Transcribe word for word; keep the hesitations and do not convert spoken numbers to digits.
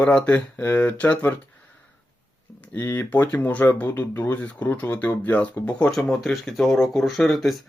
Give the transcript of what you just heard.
Брати е, четверть. І потім уже буду, друзі, скручувати обв'язку. Бо хочемо трішки цього року розширитись.